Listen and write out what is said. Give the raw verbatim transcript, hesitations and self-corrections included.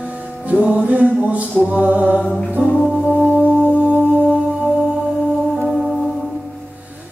Lloremos cuando.